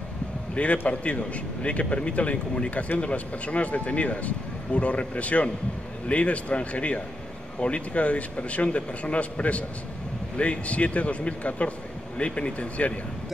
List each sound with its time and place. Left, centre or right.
0.6 s speech: left